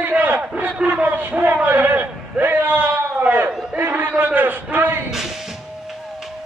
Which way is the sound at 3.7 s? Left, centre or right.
Right.